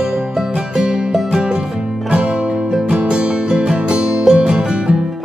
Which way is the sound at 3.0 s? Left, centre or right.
Right.